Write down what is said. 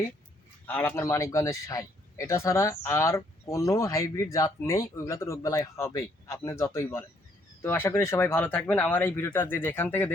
আর আপনার মানিকগঞ্জের সাই। এটা ছাড়া আর কোনো হাইব্রিড জাত নেই, ওইগুলো তো রোগবালাই হবেই আপনি যতই বলেন। তো আশা করি সবাই ভালো থাকবেন। আমার এই ভিডিওটা যে যেখান থেকে।